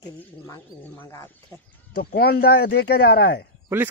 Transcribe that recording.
मंगाते। तो कौन दे के जा रहा है? पुलिस।